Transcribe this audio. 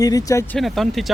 એ recharge છે ને 3થી